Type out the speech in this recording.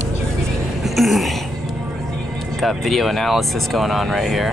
Got video analysis going on right here.